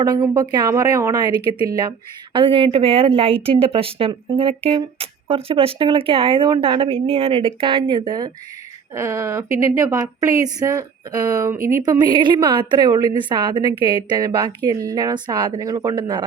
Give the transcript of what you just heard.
തുടങ്ങുമ്പോൾ ക്യാമറ ഓണായിരിക്കത്തില്ല. അത് കഴിഞ്ഞിട്ട് വേറെ ലൈറ്റിന്റെ പ്രശ്നം, അങ്ങനെയൊക്കെ കുറച്ച് പ്രശ്നങ്ങളൊക്കെ ആയതുകൊണ്ടാണ് പിന്നെ ഞാൻ എടുക്കാഞ്ഞത്. പിന്നെ എന്റെ വർക്ക് പ്ലേസ് ഇനിയിപ്പം മേളിൽ മാത്രമേ ഉള്ളൂ ഇനി സാധനം കയറ്റാൻ, ബാക്കി എല്ലാ സാധനങ്ങളും കൊണ്ട്.